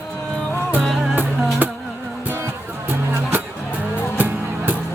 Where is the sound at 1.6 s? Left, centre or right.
Right.